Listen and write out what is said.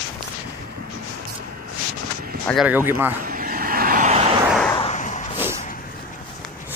I gotta go get my.